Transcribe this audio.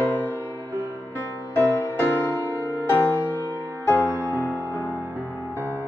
(no speech)